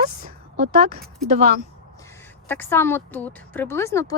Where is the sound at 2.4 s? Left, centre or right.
Centre.